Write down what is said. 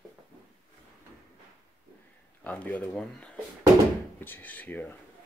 And the other one, which is here.